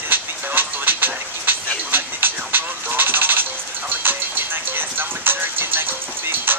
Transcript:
Be all, so they gotta keep it separate like the Jim Crow laws. I'm a jack and I guess I'm a jerk and I keep big.